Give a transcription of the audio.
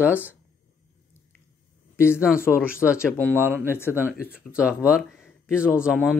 Bizdən soruşsa ki, bunların neçə dənə üçbucaq var, biz o zaman